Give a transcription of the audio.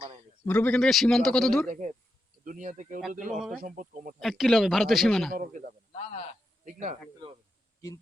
মুরব্বী, এখান থেকে সীমান্ত কত দূর? দুনিয়াতে কেউ যদি অর্থ সম্পদ কম 1 কিলো হবে ভারতের সীমানা। নরকে যাবে না, ঠিক না? কিন্তু।